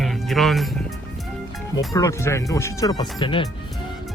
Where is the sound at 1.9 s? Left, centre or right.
Centre.